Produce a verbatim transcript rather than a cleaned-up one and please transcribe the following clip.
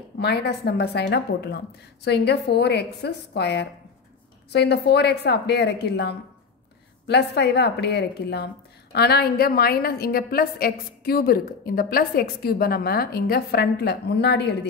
Minus number சைனாக போட்டலாம். So இங்கே four X square. So இந்த ஃபோர் எக்ஸை அப்படியே இறக்கிடலாம், ப்ளஸ் ஃபைவை அப்படியே இறக்கிடலாம். ஆனால் இங்கே மைனஸ், இங்கே plus X cube இருக்குது. இந்த ப்ளஸ் எக்ஸ் க்யூபை நம்ம இங்கே ஃப்ரண்ட்டில் முன்னாடி எழுதி.